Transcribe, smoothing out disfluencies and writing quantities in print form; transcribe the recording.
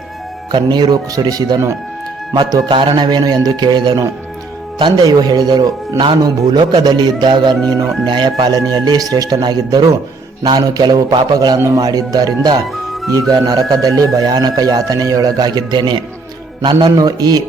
ಕಣ್ಣೀರು ಸುರಿಸಿದನು ಮತ್ತು ಕಾರಣವೇನು ಎಂದು ಕೇಳಿದನು. ತಂದೆಯು ಹೇಳಿದರು, ನಾನು ಭೂಲೋಕದಲ್ಲಿ ಇದ್ದಾಗ ನೀನು ನ್ಯಾಯಪಾಲನೆಯಲ್ಲಿ ಶ್ರೇಷ್ಠನಾಗಿದ್ದರೂ ನಾನು ಕೆಲವು ಪಾಪಗಳನ್ನು ಮಾಡಿದ್ದರಿಂದ ಈಗ ನರಕದಲ್ಲಿ ಭಯಾನಕ ಯಾತನೆಯೊಳಗಾಗಿದ್ದೇನೆ. ನನ್ನನ್ನು ಈ